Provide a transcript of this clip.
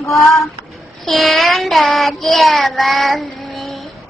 Ngo. Shian da je a va ze.